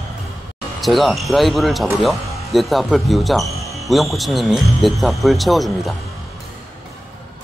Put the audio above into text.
제가 드라이브를 잡으려 네트 앞을 비우자 무영 코치님이 네트 앞을 채워줍니다.